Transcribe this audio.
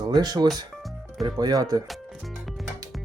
Залишилось припаяти.